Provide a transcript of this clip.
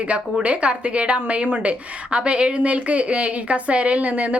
കൂടെ കാർത്തികയുടെ അമ്മയുമുണ്ട്. അപ്പൊ എഴുന്നേൽക്ക് ഈ കസേരയിൽ നിന്ന്.